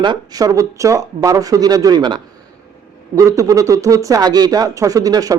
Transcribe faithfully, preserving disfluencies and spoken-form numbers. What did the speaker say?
সর্বোচ্চ বারোশো দিনার জরিমানা। গুরুত্বপূর্ণ তথ্য হচ্ছে, আগে এটা ছশো দিনার।